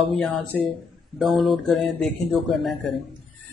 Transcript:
आप यहाँ से डाउनलोड करें, देखें, जो करना है करें।